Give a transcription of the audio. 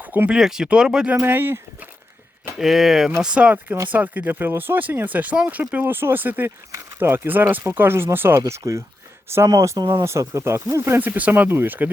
В комплекті торба для неї. Насадки для пилососіння, це шланг, щоб пилососити. Так, і зараз покажу з насадочкою. Сама основна насадка. Так. Ну і в принципі сама дуєчка.